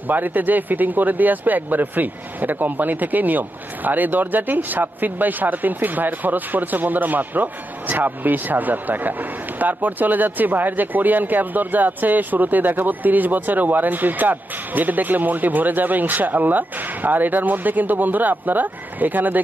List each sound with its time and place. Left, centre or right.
0.1 s speech: right